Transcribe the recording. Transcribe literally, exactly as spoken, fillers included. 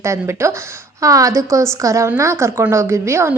ಅಂದ್ಬಿಟ್ಟು ಅದಕ್ಕೋಸ್ಕರ ಅವನ್ನ ಕರ್ಕೊಂಡು ಹೋಗಿದ್ವಿ. ಅವನು.